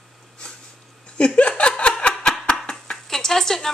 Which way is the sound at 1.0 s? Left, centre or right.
Left.